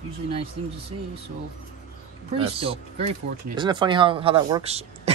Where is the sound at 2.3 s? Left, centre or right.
Centre.